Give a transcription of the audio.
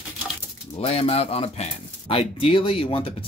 Lay them out on a pan. Ideally, you want the